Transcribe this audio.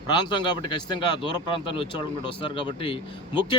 ప్రాంతం కాబట్టి ఖచ్చితంగా దూర ప్రాంతాలు వచ్చే వాళ్ళు కూడా వస్తారు కాబట్టి ముఖ్య.